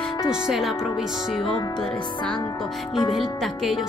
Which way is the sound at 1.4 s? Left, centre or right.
Centre.